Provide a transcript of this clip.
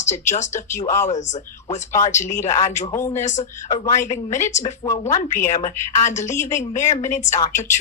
Just a few hours, with party leader Andrew Holness arriving minutes before 1 p.m. and leaving mere minutes after 2.